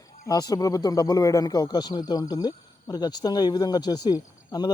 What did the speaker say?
రాష్ట్ర ప్రభుత్వం డబ్బులు వేయడానికి అవకాశం అయితే ఉంటుంది. మరి ఖచ్చితంగా ఈ విధంగా చేసి అన్నదాత.